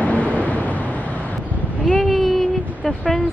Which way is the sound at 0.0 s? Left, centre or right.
Left.